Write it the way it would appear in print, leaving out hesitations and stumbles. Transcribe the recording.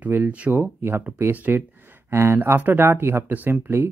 Will show. You have to paste it, and after that you have to simply